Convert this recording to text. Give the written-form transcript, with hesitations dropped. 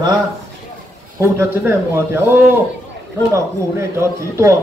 Na, hu cov txiv neej mus tias, hnub no kuv hu nej cov txiv tuaj.